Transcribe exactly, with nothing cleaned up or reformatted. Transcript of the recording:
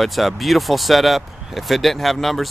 It's a beautiful setup. If it didn't have numbers